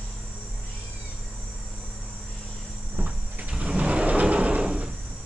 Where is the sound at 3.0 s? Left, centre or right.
Right.